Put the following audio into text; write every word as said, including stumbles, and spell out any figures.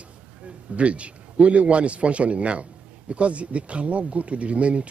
Bridge. Only one is functioning now because they cannot go to the remaining two.